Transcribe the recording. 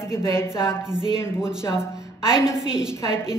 Welt sagt, die Seelenbotschaft, eine Fähigkeit in